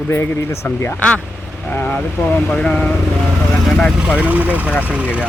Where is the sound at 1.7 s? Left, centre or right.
Left.